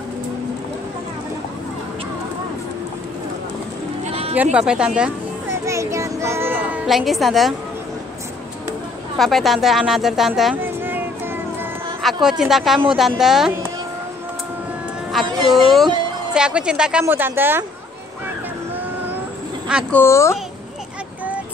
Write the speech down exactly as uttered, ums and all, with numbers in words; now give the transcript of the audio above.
Yon, bye-bye tante. Bye-bye tante. Flying kiss tante. Bye-bye tante, another tante. Aku cinta kamu tante. Aku, saya aku cinta kamu tante. Aku.